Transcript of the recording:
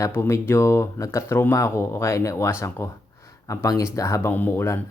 Kaya po medyo nagka-trauma ako o kaya iniiwasan ko ang pangisda habang umuulan.